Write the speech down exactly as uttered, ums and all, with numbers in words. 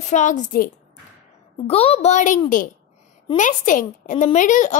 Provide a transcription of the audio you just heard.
Frogs Day. Go Birding Day. Nesting in the middle